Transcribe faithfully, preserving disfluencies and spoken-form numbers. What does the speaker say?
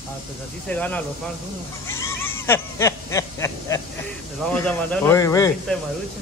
Ah, pues así se gana los fans uno. Les vamos a mandar una Oye, ve. Cajita de Maruchan.